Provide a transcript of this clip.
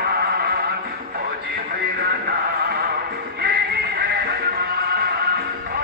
फौजी मेरा नाम। यही है।